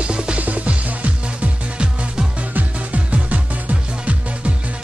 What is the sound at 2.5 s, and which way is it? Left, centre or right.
Music, right.